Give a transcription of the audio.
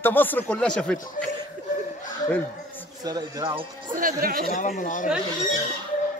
انت مصر كلها شافتك. سرق دراعه. العالم العربي كله.